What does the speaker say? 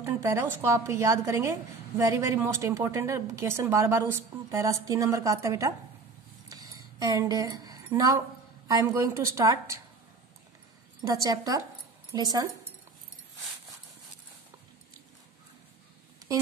Para उसको आप याद करेंगे, very very most important question, बार बार उस पैरा से 3 नंबर का आता है बेटा। And now I am going to start the chapter lesson.